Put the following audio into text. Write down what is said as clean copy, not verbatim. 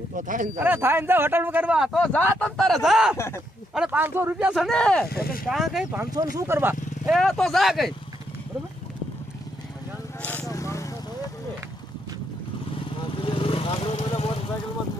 તો થાય ને. અરે થાય ને, જા હોટલ કરવા તો જા, તમ તારે જા. અને 500 રૂપિયા છે ને, તો કે કાં કઈ 500 શું કરવા? એ તો જા કઈ, બરોબર. મોટરસાયકલમાં.